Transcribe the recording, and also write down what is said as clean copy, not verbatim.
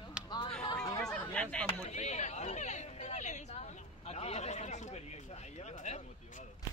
Aquellas están súper bien. Aquellas están súper bien. Motivado.